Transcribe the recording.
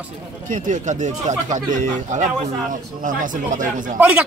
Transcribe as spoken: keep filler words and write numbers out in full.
Ki enterè ka dèyè ki ka dèyè Arab pou lanse yon batay konsa? Oligak.